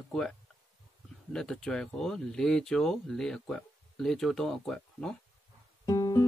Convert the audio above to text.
ကွက်လက်တကြွယ်ကို၄ကြိုး၄အကွက်၄ကြိုး၃အကွက်နော်။